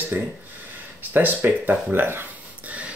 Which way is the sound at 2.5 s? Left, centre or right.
Right.